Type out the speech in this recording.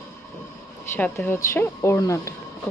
সাথে হচ্ছে ওড়নাটা।